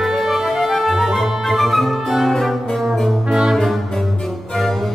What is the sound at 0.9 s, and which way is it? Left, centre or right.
Music, centre.